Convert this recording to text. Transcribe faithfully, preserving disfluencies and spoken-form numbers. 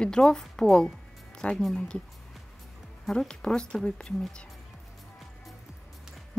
Бедро в пол задней ноги. А руки просто выпрямить.